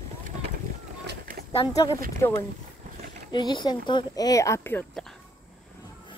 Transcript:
남쪽의 북쪽은 유지센터의 앞이었다.